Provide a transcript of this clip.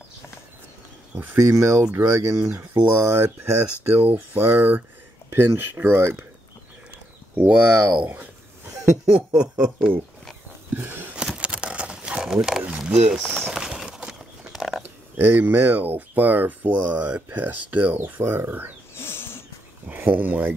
A female dragonfly pastel fire pinstripe. Wow. Whoa. What is this? A male firefly pastel fire. Oh my